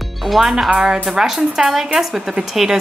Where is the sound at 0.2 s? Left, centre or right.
Centre.